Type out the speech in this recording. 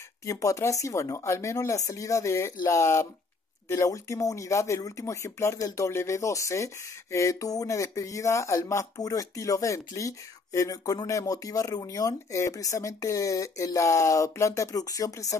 Tiempo atrás y bueno, al menos la salida de la última unidad, del último ejemplar del W12, tuvo una despedida al más puro estilo Bentley, con una emotiva reunión precisamente en la planta de producción precisamente.